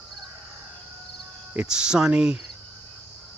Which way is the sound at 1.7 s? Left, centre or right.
Centre.